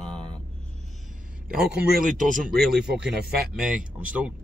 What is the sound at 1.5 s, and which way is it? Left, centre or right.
A man's voice, centre.